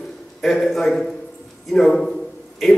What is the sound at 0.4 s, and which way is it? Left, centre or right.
A man's voice, centre.